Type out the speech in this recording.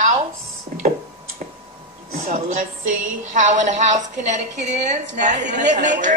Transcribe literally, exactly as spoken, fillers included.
House. So let's see how in the house Connecticut is. Nasty the Hitmaker.